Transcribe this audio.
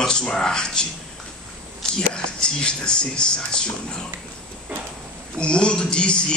A sua arte. Que artista sensacional! O mundo disse.